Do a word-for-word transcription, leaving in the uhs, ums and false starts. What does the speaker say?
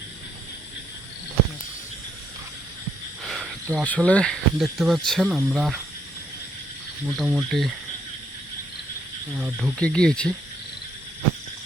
তো আসলে দেখতে পাচ্ছেন আমরা মোটামুটি ঢুকে গিয়েছি।